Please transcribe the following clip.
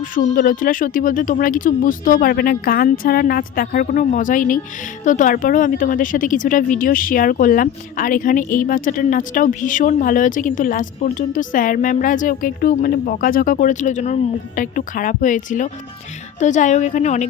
সুন্দর হচ্ছিলো। সত্যি বলতে তোমরা কিছু বুঝতেও পারবে না, গান ছাড়া নাচ দেখার কোনো মজাই নেই। তো তারপরেও আমি তোমাদের সাথে কিছুটা ভিডিও শেয়ার করলাম। আর এখানে এই বাচ্চাটার নাচটাও ভীষণ ভালো হয়েছে, কিন্তু লাস্ট পর্যন্ত স্যার ম্যামরা যে ওকে একটু মানে বকাঝকা করেছিল, ওই জন্য ওর মুখটা একটু খারাপ হয়েছিল। তো যাই হোক, এখানে অনেক।